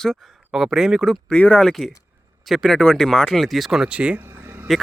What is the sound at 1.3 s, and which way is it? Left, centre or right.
Speech, left.